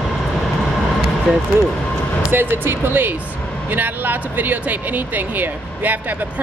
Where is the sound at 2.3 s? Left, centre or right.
Right.